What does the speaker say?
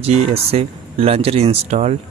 GSA launcher installed.